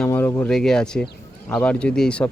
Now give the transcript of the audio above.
আমার ওপর রেগে আছে। আবার যদি এইসব।